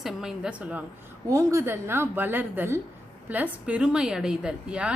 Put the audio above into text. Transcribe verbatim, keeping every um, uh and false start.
செம்மைன்னு தான் சொல்லுவாங்க. ஓங்குதல்னா வளர்தல் பிளஸ் பெருமை அடைதல். யா.